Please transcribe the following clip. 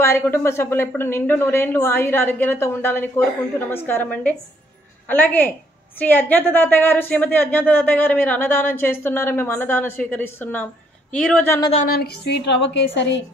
వారి కుటుంబ సభ్యులు ఎప్పుడు నిండు నూరేండ్లు ఆయుర ఆరోగ్యాలతో ఉండాలని కోరుకుంటూ నమస్కారం అండి. అలాగే శ్రీ అజ్ఞాతదాత గారు, శ్రీమతి అజ్ఞాతదాత గారు, మీరు అన్నదానం చేస్తున్నారు, మేము అన్నదానం స్వీకరిస్తున్నాం. ఈ రోజు అన్నదానానికి స్వీట్ రవ్వ కేసరి.